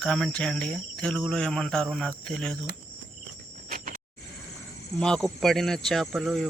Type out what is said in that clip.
Comment చేయండి. తెలుగులో ఏమంటారో నాకు తెలియదు. మాకు పడిన చేపలు.